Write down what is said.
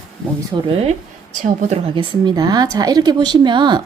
모이소를 채워보도록 하겠습니다. 자, 이렇게 보시면.